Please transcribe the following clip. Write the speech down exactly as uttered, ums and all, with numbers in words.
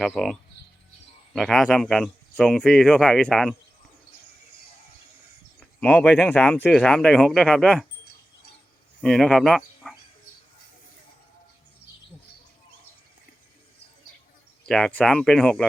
ครับผม ราคาซ้ำกัน ส่งฟรีทั่วภาคอีสาน เหมาไปทั้งสามซื้อสามได้หกนะครับเด้อ นี่นะครับเนาะ จากสามเป็นหกแล้ว